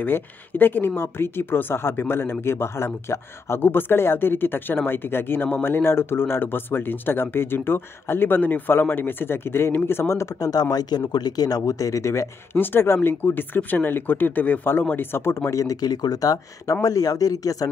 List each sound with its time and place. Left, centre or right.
0.0 s speech: left
10.4 s speech: left
12.5 s speech: left
15.5 s speech: left